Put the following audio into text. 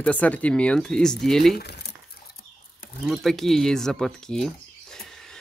Ассортимент изделий. Вот такие есть западки.